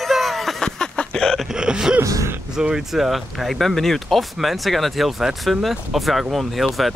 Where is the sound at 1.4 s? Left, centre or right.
Centre.